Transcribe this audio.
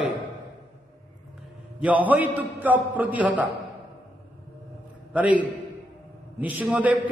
যে অহৈতুক্য প্রতিহতা, তার এই নৃসিংহদেবকে।